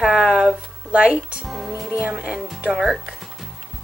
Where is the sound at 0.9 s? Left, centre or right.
Right.